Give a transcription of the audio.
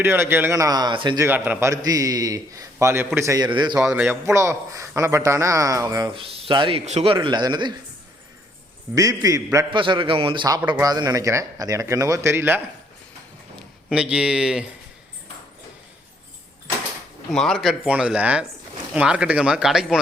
வீடியோவில் கேளுங்க, நான் செஞ்சு காட்டுறேன் பருத்தி பால் எப்படி செய்கிறது. ஸோ அதில் எவ்வளோ ஆனால் சாரி சுகர் இல்லை, அது என்னது BP blood pressure இருக்கவங்க வந்து சாப்பிடக்கூடாதுன்னு நினைக்கிறேன். அது எனக்கு என்னவோ தெரியல. இன்றைக்கி மார்க்கெட் போனதில், மார்க்கெட்டுங்கிற மாதிரி கடைக்கு போனது.